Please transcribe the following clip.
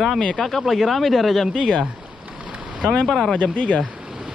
Rame, kakap lagi rame di arah jam 3. Kami lempar arah jam 3.